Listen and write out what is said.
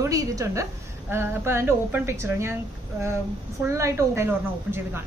ചെയ്തിട്ടുണ്ട്. അപ്പോൾ അതിന്റെ ഓപ്പൺ പിക്ചർ ഞാൻ ഫുള്ളായിട്ട് ഒരെണ്ണം ഓപ്പൺ ചെയ്ത് കാണിക്കാം.